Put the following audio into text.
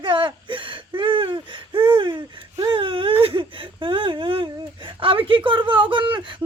আমি কি করবো এখন?